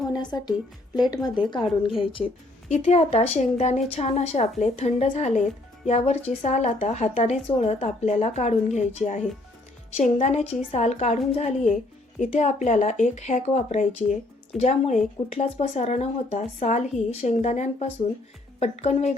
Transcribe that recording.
होण्यासाठी प्लेटमध्ये काढून घ्यायचे. इथे आता शेंगदाणे छान असे आपले थंड झालेत. यावरची साल आता हाताने चोळत आपल्याला काढून घ्यायची आहे. शेंगदाण्याची साल काढून झाली आहे. इथे आपल्याला एक हॅक वापरायची आहे, ज्यामुळे कुठलाच पसारा न होता साल ही शेंगदाण्यांपासून पटकन.